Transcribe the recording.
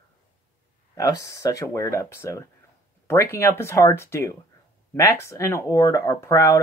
That was such a weird episode. Breaking up is hard to do. Max and Ord are proud.